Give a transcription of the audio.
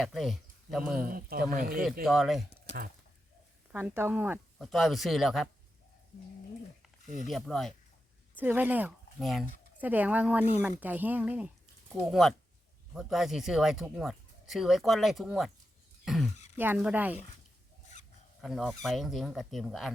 กเลยเจ้ามือเจ้ามือคือต่อเลย ครับ ฝันต่องวด พ่อจ้อยไปซื้อแล้วครับซื้อเรียบร้อย ซื้อไว้แล้ว แมน แสดงว่างวดนี้มั่นใจแห้งเลยนี่ กู้งวดพ่อจ้อยสิซื้อไว้ทุกงวด ซื้อไว้ก้อนเลยทุกงวด ยานบ่ได้ คันออกไปจริงๆก็เต็มกับอัน